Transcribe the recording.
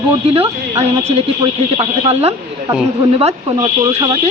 Board দিল, আমি আমার ছেলেকে পরীক্ষা দিতে পাঠাতে পারলাম। তার জন্য ধন্যবাদ কোন্নগর পৌরসভাকে।